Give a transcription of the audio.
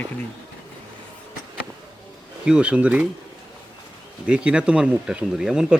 কি ও সুন্দরী, দেখি না তোমার মুখটা সুন্দরী এমন।